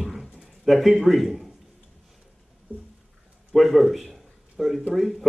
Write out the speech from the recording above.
Now keep reading. What verse? 33.